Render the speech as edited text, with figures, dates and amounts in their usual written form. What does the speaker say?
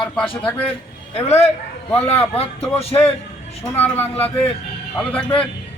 পাশে থাকবেন। এবারে গলা বক্তব্য শেষ। সোনার বাংলাদেশ। ভালো থাকবেন।